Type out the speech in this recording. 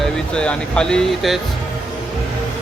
आहे आणि खाली इथेच.